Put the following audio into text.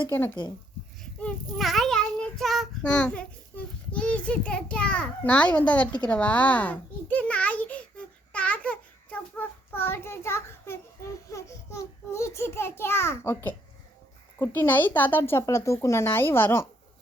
எனக்கு? நாய் அனுச்சா. ஆ. நாய் வந்து விரட்டிக்கிறவா? இது நாய் தாக்க சொப்பு போட்டுச்சா. ஓகே, குட்டி நாய் தாத்தா சப்பலை தூக்குன நாய் வரும்.